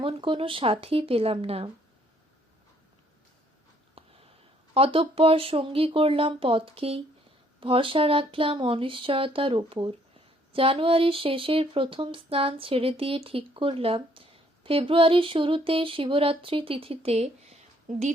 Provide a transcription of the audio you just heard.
কোনো সাথী পেলাম না। অতঃপর সঙ্গী করলাম পথকেই, ভরসা রাখলাম অনিশ্চয়তার ওপর। জানুয়ারির শেষের প্রথম স্নান ছেড়ে দিয়ে ঠিক করলাম ফেব্রুয়ারির শুরুতে শিবরাত্রি তিথিতে।